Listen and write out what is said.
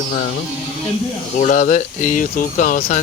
കൂടാതെ ഈ തൂക്കം.